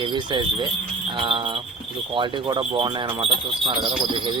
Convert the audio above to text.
Heavy సైజ్వే. ఇది quality కూడా బాగున్నాయి అనమాట. చూస్తున్నారు కదా, కొద్దిగా హెవీ.